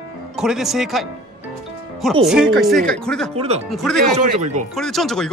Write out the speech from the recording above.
これで正解。ほら、正解正解。これだ。これだ。もうこれでいこう。ちょんちょこいこう。これでちょんちょこいこう。